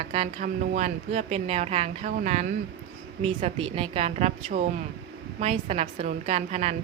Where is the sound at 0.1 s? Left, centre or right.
Right.